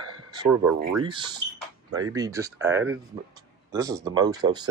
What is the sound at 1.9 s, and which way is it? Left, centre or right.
Speech, right.